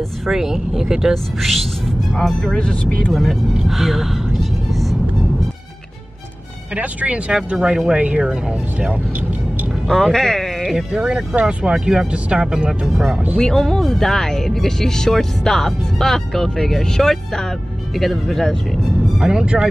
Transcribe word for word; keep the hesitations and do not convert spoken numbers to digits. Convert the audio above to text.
It's free. You could just. Uh, there is a speed limit here. Oh, jeez. Pedestrians have the right of way here in Honesdale. Okay. If they're, if they're in a crosswalk, you have to stop and let them cross. We almost died because she short stopped. Fuck, go figure. Short stop because of a pedestrian. I don't drive.